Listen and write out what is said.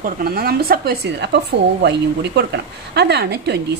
കൊടുക്കണം എന്ന് നമ്മൾ സപ്പോസ് ചെയ്തത്. അപ്പോൾ 4 വൈയും കൂടി കൊടുക്കണം. അതാണ് 20.